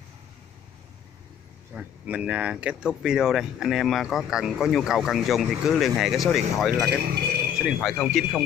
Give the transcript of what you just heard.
Rồi, mình kết thúc video đây. Anh em có nhu cầu cần dùng thì cứ liên hệ cái số điện thoại là cái số điện thoại 09.